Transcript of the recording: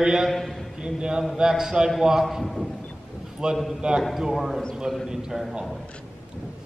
Area, came down the back sidewalk, flooded the back door, and flooded the entire hallway.